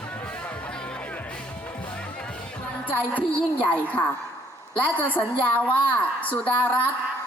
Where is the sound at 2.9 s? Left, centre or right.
Left.